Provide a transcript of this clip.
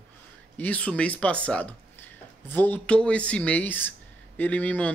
Isso mês passado. Voltou esse mês, ele me mandou.